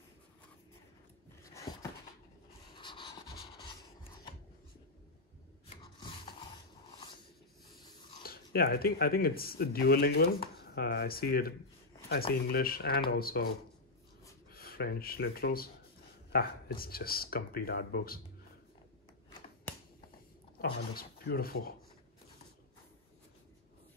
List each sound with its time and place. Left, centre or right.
1.4 s a sound: centre
2.7 s pant: left
3.5 s rub: left
8.2 s speech: left
14.5 s speech: left
19.7 s finger snapping: centre
20.6 s speech: left